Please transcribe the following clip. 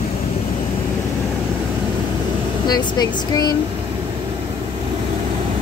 Nice big screen.